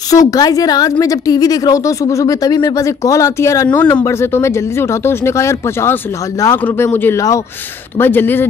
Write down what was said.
So guys यार आज मैं जब टीवी देख रहा हूँ तो सुबह सुबह तभी मेरे पास एक कॉल आती है यार अननोन नंबर से, तो मैं जल्दी से उठाता हूँ। उसने कहा यार 50 लाख रुपए मुझे लाओ, तो भाई जल्दी से।